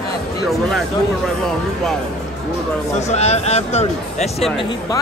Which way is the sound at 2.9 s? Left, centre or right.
Left.